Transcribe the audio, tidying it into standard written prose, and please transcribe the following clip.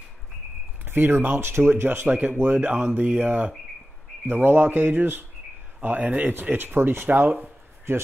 Feeder mounts to it just like it would on the rollout cages, and it's pretty stout.